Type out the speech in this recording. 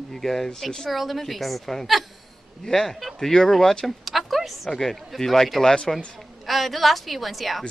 You guys just Thank you for all the movies. keep having fun. Yeah. Do you ever watch them? Of course. Oh, good. Do you like the last ones? The last few ones, yeah.